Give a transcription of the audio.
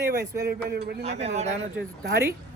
ભાઈ, સ્વેટર પેલું બદલી નાખે ને. રાનો છે ધારી.